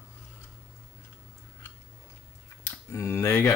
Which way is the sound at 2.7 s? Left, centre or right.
Left.